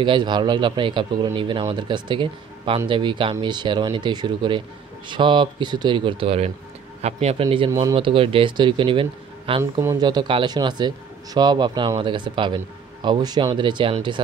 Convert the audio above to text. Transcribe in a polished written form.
Guys, ভালো লাগলে আপনারা এই কাপড়গুলো নেবেন আমাদের কাছ থেকে। পাঞ্জাবি, কামিজ, শেরওয়ানি থেকে শুরু করে সব কিছু তৈরি করতে পারবেন। আপনি আপনার নিজের মন মতো করে ড্রেস তৈরি করে নেবেন। আনকমন যত কালেকশন আছে সব আপনারা আমাদের কাছে পাবেন। অবশ্যই আমাদের এই চ্যানেলটি।